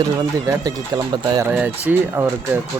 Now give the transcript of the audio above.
வந்து வேட்டைக்கு கிளம்ப தயாராயாச்சு. அவருக்கு.